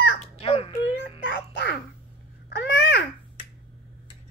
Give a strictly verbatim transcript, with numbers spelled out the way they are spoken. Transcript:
꼭 눌렀다. 엄마.